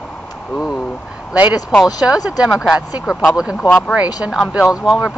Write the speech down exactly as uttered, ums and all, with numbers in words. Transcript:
Ooh. Latest poll shows that Democrats seek Republican cooperation on bills while Republicans